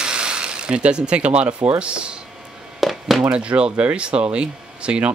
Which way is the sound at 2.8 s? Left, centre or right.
Centre.